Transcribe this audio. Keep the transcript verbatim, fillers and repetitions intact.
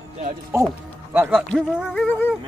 Yeah, I just. Oh! Right, right.